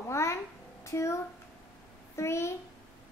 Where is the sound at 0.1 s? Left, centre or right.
Left.